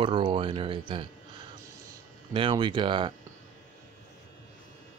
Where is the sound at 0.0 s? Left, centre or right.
Right.